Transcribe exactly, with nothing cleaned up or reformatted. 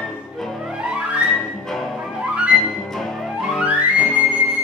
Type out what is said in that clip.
(no speech)